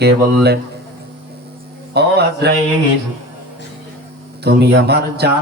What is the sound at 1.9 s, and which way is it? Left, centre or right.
Speech, right.